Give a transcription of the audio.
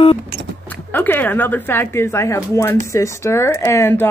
Okay, another fact is I have one sister, and